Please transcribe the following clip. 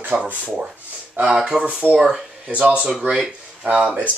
Cover 4. Cover 4 is also great. It's